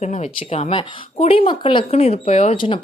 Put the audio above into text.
வச்சுக்காம குடிமக்களுக்குன்னு இது பிரயோஜனம்.